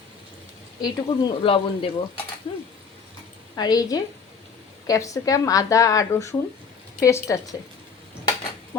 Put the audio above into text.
এইটুকু লবণ দেব। আর এই যে ক্যাপসিকাম, আদা আর রসুন পেস্ট আছে।